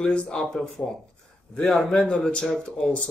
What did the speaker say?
Lists are performed. They are manually checked also.